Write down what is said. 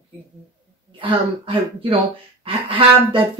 have that.